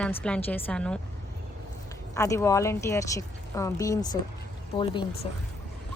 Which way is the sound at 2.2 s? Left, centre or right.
Centre.